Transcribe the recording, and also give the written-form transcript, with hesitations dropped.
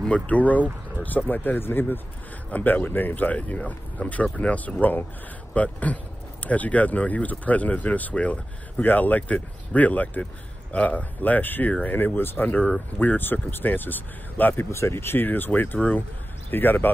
Maduro or something like that his name is. I'm bad with names. I'm sure I pronounced it wrong. But as you guys know, he was the president of Venezuela who got elected, re-elected last year, and it was under weird circumstances. A lot of people said he cheated his way through. He got about